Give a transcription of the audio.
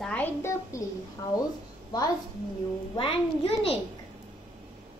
The playhouse was new and unique.